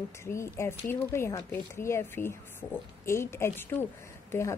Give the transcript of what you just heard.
3 Fe होगा, यहाँ पे 3 Fe 4 8 H2, तो यहाँ।